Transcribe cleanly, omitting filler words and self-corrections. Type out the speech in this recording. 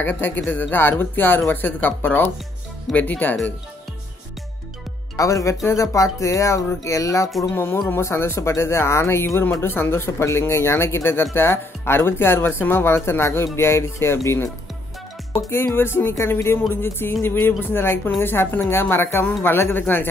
நகத்தை கிட்டத்தட்ட 66 வருஷத்துக்கு அப்புறம் வெட்டிட்டாரு. அவர் வெட்டினதை பார்த்து அவருக்கு எல்லா குடும்பமும் ரொம்ப சந்தோஷப்பட்டது. ஆனால் இவர் மட்டும் சந்தோஷப்படலைங்க. ஏன்னா கிட்டத்தட்ட 66 வருஷமா வளர்த்த நகம் இப்படி ஆயிடுச்சு அப்படின்னு. ஓகே வியூவர்ஸ், இன்னைக்கான வீடியோ முடிஞ்சிச்சு. இந்த வீடியோ பிடிச்சிருந்தா லைக் பண்ணுங்க, ஷேர் பண்ணுங்க, மறக்காம வளர்க்கறதுக்கு.